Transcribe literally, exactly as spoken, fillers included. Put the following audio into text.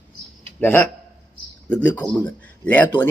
นะฮะ ลึกๆของมึงอะแล้วตัว